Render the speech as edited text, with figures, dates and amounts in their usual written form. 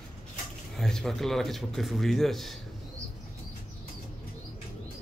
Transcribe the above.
هاي تبارك الله راه كتوكل في الوليدات.